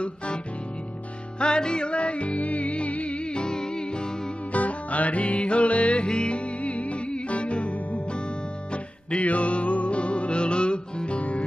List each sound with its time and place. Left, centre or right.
1.4 s music: left
4.5 s music: left